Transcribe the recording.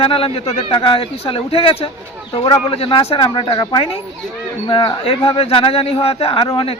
জানালাম যে তোদের টাকা 21 সালে উঠে গেছে। তো ওরা বলে যে না স্যার, আমরা টাকা পাইনি। এইভাবে জানাজানি হওয়াতে আরও অনেক।